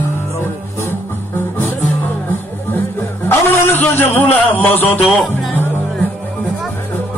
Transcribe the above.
Amuna ne sɔn jamu la masɔn tɔgɔ.